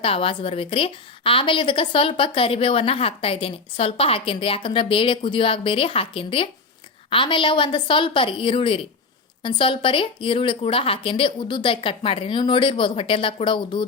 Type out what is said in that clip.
ಆವಾಜ್ ಬರ್ಬೇಕ್ರಿ. ಆಮೇಲೆ ಇದಕ್ಕೆ ಸ್ವಲ್ಪ ಕರಿಬೇವನ್ನ ಹಾಕ್ತಾ ಇದ್ದೇನೆ. ಸ್ವಲ್ಪ ಹಾಕೇನ್ರಿ, ಯಾಕಂದ್ರೆ ಬೇಳೆ ಕುದಿಯುವಾಗ ಬೇರೆ ಹಾಕೇನ್ರಿ. ಆಮೇಲೆ ಒಂದು ಸ್ವಲ್ಪ ರೀ ಈರುಳ್ಳಿ ರೀ, ಒಂದು ಸ್ವಲ್ಪ ರೀ ಈರುಳ್ಳಿ ಕೂಡ ಹಾಕೇನ್ರಿ. ಉದ್ದುದ್ದಾಗಿ ಕಟ್ ಮಾಡ್ರಿ. ನೀವು ನೋಡಿರ್ಬೋದು ಹೋಟೆಲ್ದಾಗ ಕೂಡ ಉದ್ದು.